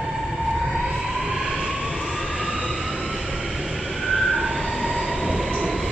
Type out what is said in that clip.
(no speech)